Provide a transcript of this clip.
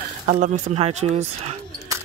I love me some Hi-Chews.